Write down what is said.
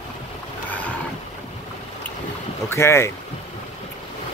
Okay.